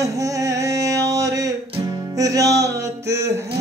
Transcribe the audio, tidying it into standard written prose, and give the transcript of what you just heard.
है और रात।